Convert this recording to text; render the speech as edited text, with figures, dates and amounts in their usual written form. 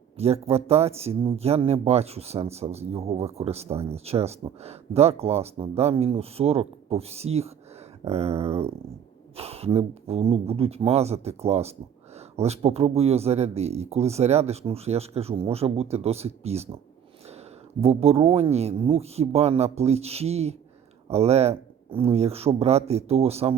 Як в атаці, ну, я не бачу сенсу в його використанні, чесно. Да, класно, да, мінус 40 по всіх, не, ну, будуть мазати, класно. Але ж попробуй його заряди. І коли зарядиш, ну, я ж кажу, може бути досить пізно. В обороні, ну, хіба на плечі, але, ну, якщо брати того самого.